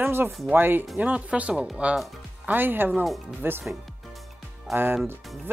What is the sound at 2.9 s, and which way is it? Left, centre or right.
Speech, centre.